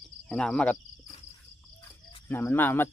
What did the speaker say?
ให้น้ำมากับ น้ำมันมา